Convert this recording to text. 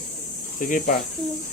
Sige pa.